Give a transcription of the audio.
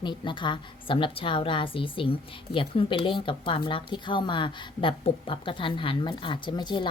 นิดนะคะสำหรับชาวราศีสิงห์อย่าเพิ่งไปเร่งกับความรักที่เข้ามาแบบปุบปับกระทันหันมันอาจจะไม่ใช่